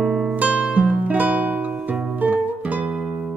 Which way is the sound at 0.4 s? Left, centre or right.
Right.